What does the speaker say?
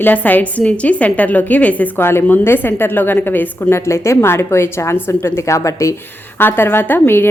ఇలా సైడ్స్ నుంచి సెంటర్లోకి వేసేసుకోవాలి. ముందే సెంటర్లో కనుక వేసుకున్నట్లయితే మాడిపోయే ఛాన్స్ ఉంటుంది కాబట్టి. ఆ తర్వాత మీడియం